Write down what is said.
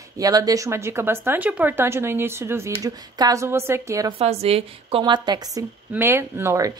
E ela deixa uma dica bastante importante no início do vídeo, caso você queira fazer com latex menor.